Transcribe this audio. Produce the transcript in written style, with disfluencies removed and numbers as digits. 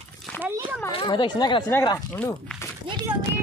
చిన్నగా చిన్నగా ఉండు.